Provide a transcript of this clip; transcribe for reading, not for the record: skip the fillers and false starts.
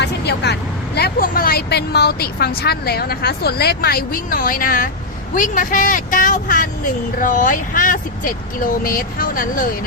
เช่นเดียวกัน และพวงมาลัยเป็น multifunction แล้วนะคะ ส่วนเลขไมล์วิ่งน้อยนะคะ วิ่งมาแค่ 9,157 กิโลเมตรเท่านั้นเลย